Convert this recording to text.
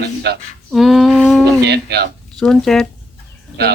ครับ 07ครับ 07